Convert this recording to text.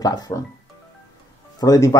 platform. For the